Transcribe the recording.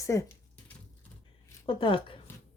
Все. Отак.